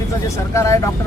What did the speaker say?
जे सरकार आहे, डॉक्टर.